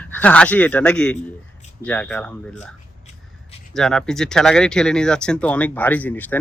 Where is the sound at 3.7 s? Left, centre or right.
Centre.